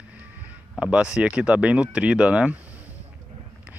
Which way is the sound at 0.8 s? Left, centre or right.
Centre.